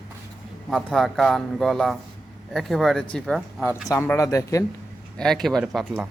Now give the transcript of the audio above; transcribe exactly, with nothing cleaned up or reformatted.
মাথা, কান, গলা একেবারে চিপা, আর চামড়াটা দেখেন একেবারে পাতলা।